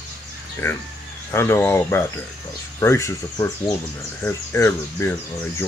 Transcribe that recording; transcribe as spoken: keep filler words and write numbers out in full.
And I know all about that because Grace is the first woman that has ever been on a joint.